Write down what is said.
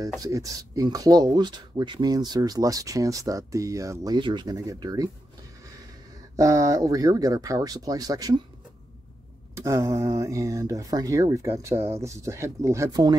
It's enclosed, which means there's less chance that the laser is going to get dirty. Over here we got our power supply section. And front here we've got, this is a little headphone